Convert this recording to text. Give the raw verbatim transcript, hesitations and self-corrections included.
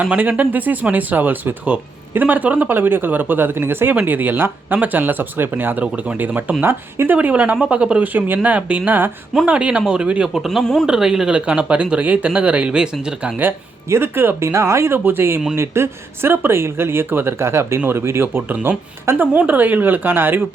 நான் Manikandan. This is Mani's Travels with Hope. இது மாதிரி தொடர்ந்து பல வீடியோக்கள் வரப்போது. அதுக்கு நீங்கள் செய்ய வேண்டியது எல்லாம் நம்ம சேனலை சப்ஸ்கிரைப் பண்ணி ஆதரவு கொடுக்க வேண்டியது மட்டும்தான். இந்த வீடியோவில் நம்ம பார்க்க போகிற விஷயம் என்ன அப்படின்னா, முன்னாடியே நம்ம ஒரு வீடியோ போட்டிருந்தோம். மூன்று ரயில்களுக்கான பரிந்துரையை தென்னக ரயில்வே செஞ்சுருக்காங்க. எதுக்கு அப்படின்னா, ஆயுத பூஜையை முன்னிட்டு சிறப்பு ரயில்கள் இயக்குவதற்காக அப்படின்னு ஒரு வீடியோ போட்டிருந்தோம். அந்த மூன்று ரயில்களுக்கான அறிவிப்பு.